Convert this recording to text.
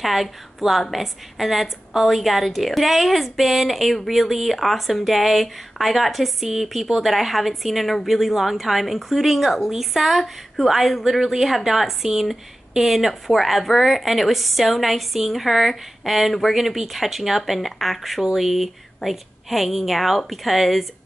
Vlogmas, and that's all you gotta do. Today has been a really awesome day. I got to see people that I haven't seen in a really long time, including Lisa, who I literally have not seen in forever, and it was so nice seeing her, and we're gonna be catching up and actually like hanging out because